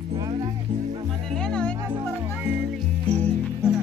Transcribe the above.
Elena, venga para acá.